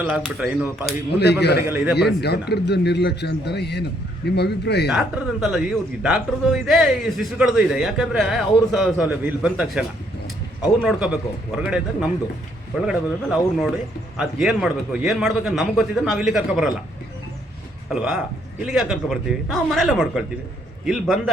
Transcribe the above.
ಆಗ್ಬಿಟ್ರೆ ಇನ್ನು ಮುಂದೆ ಬಂದವರಿಗೆಲ್ಲ ಇದೇ ಏನು ಪರಿಸ್ಥಿತಿನ. ಡಾಕ್ಟರ್ದು ನಿರ್ಲಕ್ಷ್ಯ ಅಂತಾನೆ ಏನು ನಿಮ್ಮ ಅಭಿಪ್ರಾಯ ಏನು? ಡಾಕ್ಟರ್ದಂತಲ್ಲ, ಈ ಡಾಕ್ಟರ್ದು ಇದೆ, ಈ ಶಿಶುಗಳದ್ದು ಇದೆ. ಯಾಕಂದ್ರೆ ಅವರು ಸೌಲಭ್ಯ ಇಲ್ಲಿ ಬಂದ ತಕ್ಷಣ ಅವ್ರು ನೋಡ್ಕೋಬೇಕು. ಹೊರಗಡೆ ಇದ್ದಾಗ ನಮ್ಮದು, ಒಳಗಡೆ ಬಂದ್ಮೇಲೆ ಅವ್ರು ನೋಡಿ ಅದು ಏನು ಮಾಡಬೇಕು, ಏನು ಮಾಡ್ಬೇಕಂತ ನಮ್ಗೆ ಗೊತ್ತಿದ್ರೆ ನಾವು ಇಲ್ಲಿ ಕರ್ಕೊಬರಲ್ಲ ಅಲ್ವಾ? ಇಲ್ಲಿಗೆ ಯಾಕೆ ಕರ್ಕೊಬರ್ತೀವಿ? ನಾವು ಮನೆಯಲ್ಲೇ ಮಾಡ್ಕೊಳ್ತೀವಿ. ಇಲ್ಲಿ ಬಂದ.